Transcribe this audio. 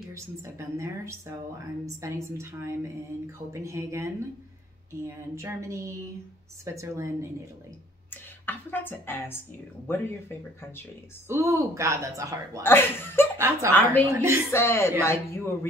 Years since I've been there, so I'm spending some time in Copenhagen and Germany, Switzerland, and Italy. I forgot to ask you, what are your favorite countries? Ooh, God, that's a hard one. That's a hard one. I mean, you said like you were